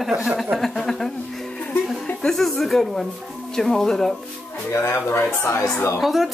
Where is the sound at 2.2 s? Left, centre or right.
Centre.